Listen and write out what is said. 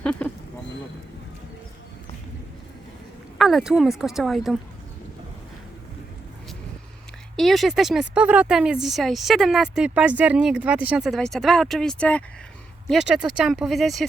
Ale tłumy z kościoła idą. I już jesteśmy z powrotem. Jest dzisiaj 17 październik 2022 oczywiście. Jeszcze co chciałam powiedzieć,